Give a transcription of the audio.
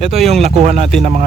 Ito yung nakuha natin ng mga